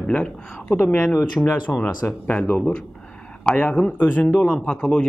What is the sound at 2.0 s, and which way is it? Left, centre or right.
Speech, left.